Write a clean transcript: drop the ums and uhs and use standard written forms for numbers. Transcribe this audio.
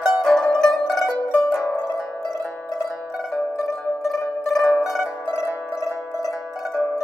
(no speech)